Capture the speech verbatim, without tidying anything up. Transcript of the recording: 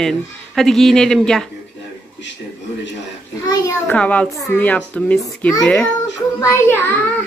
Hadi giyinelim gel. Kahvaltısını yaptım mis gibi. Hayır.